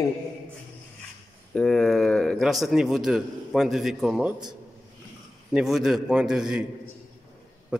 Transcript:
Grasset niveau 2, point de vue commode. Niveau 2, point de vue.